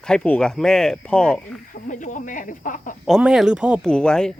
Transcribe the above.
ใครปลูกอะแม่พ่อ ไม่รู้ว่าแม่หรือพ่อ อ๋อแม่หรือพ่อปลูกไว้